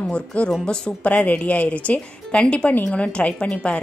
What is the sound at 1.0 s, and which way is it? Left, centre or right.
A woman's voice, left.